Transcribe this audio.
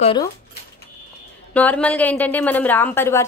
నార్మల్గా ఏంటంటే మనం రామ్ పరివార్.